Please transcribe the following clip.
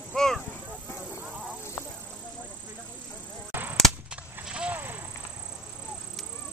Four.